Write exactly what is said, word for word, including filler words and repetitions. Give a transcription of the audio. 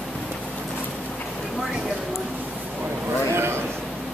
Good morning, everyone. Morning.